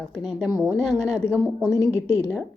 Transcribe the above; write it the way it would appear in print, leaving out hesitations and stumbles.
പിന്നെ എന്റെ മോനെ അങ്ങനെ അധികം ഒന്നിനും കിട്ടിയില്ല.